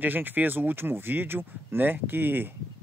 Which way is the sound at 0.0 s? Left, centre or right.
Right.